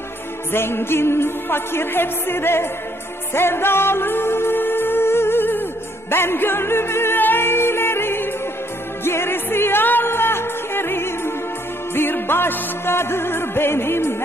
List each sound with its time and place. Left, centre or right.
0.5 s music: left